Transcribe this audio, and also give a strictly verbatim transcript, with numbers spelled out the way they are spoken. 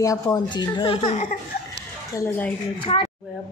यहाँ फोन छीन रहे। चलो गाइस।